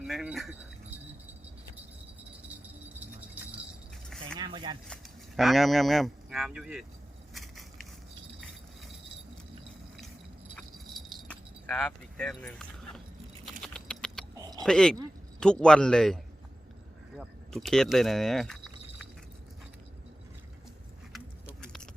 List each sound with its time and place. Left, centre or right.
0.0 s speech: centre
4.4 s speech: right
5.4 s speech: centre
7.3 s crushing: centre
10.5 s keys jangling: centre
13.6 s typing: centre
14.3 s a sound: centre
14.6 s speech: centre
21.1 s a sound: centre